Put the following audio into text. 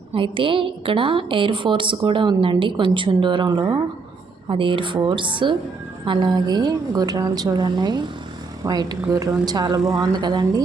అయితే ఇక్కడ air force కూడా ఉందండి కొంచెం దూరంలో, అది ఎయిర్ ఫోర్స్. అలాగే గుర్రాలు చూడండి, వైట్ గుర్రం చాలా బాగుంది కదండి.